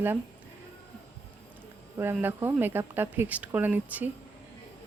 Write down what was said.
এবার আমি দেখো মেকআপটা ফিক্সড করে নিচ্ছি।